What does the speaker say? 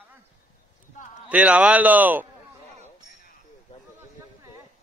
Tira, Baldo.